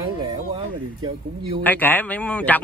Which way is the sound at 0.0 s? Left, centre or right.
Centre.